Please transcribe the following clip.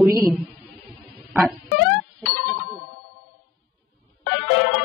At.